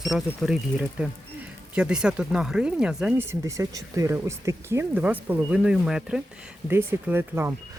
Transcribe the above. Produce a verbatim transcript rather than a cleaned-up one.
Зразу перевірити. п'ятдесят одна гривня замість сімдесят чотири. Ось такі два з половиною метри, десять лед ламп.